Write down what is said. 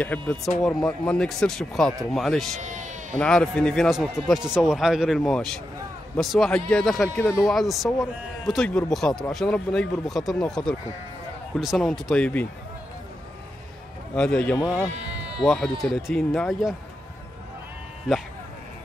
يحب يتصور ما نكسرش بخاطره، معلش. أنا عارف ان في ناس ما بترضاش تصور حاجة غير المواشي، بس واحد جاي دخل كده اللي هو عايز يتصور بتجبر بخاطره، عشان ربنا يجبر بخاطرنا وخاطركم. كل سنة وأنتم طيبين. هذا يا جماعة 31 نعجة لحم.